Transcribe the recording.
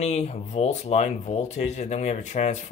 Volts line voltage, and then we have a transformer.